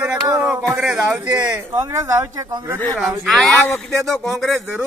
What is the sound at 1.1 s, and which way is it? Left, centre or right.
Speech, centre.